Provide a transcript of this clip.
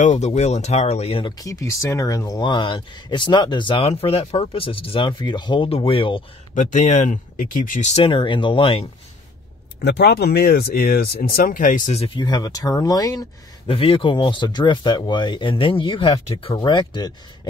Of the wheel entirely, and it'll keep you center in the line. It's not designed for that purpose. It's designed for you to hold the wheel, but then it keeps you center in the lane. The problem is in some cases, if you have a turn lane, the vehicle wants to drift that way, and then you have to correct it.